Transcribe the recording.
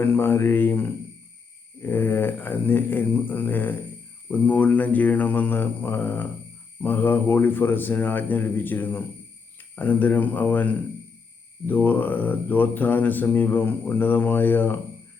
ന്മാരെയും ഉന്മൂലനം ചെയ്യണമെന്ന് മഹാ ഹോളിഫറസിന് ആജ്ഞ ലഭിച്ചിരുന്നു. അനന്തരം അവൻ ദോഥാന് സമീപം ഉന്നതമായ